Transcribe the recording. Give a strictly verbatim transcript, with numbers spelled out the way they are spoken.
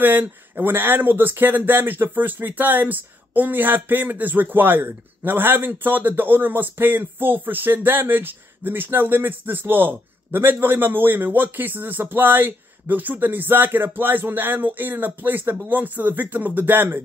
And when an animal does keren damage the first three times, only half payment is required. Now, having taught that the owner must pay in full for shen damage, the Mishnah limits this law. In what case does this apply? Birshut hanizak, it applies when the animal ate in a place that belongs to the victim of the damage.